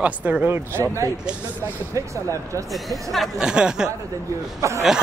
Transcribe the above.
Across the road, Hey mate, that looks like the Pixar lamp, just the Pixar lamp is much brighter than you.